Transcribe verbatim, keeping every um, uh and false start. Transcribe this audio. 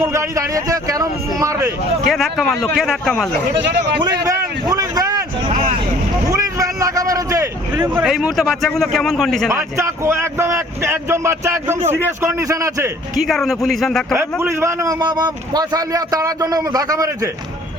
গাড়ি দাঁড়িয়েছে, কেন মারবে? কে ধাক্কা মারলো? কে ধাক্কা মারলো? Police van, police van, police van ধাক্কা মেরেছে। এই মুহূর্তে বাচ্চাগুলো কেমন কন্ডিশন আছে? বাচ্চা কো- একদম এক- একজন বাচ্চা একদম সিরিয়াস কন্ডিশন আছে। কি কারণে পুলিশ ভ্যান ধাক্কা মারলো? এই পুলিশ ভ্যান পয়সা লিয়া তাড়ার জন্য ধাক্কা মেরেছে।